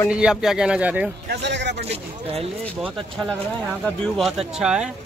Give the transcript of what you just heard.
पंडित जी, आप क्या कहना चाह रहे हो? कैसा लग रहा है पंडित जी? पहले बहुत अच्छा लग रहा है, यहाँ का व्यू बहुत अच्छा है।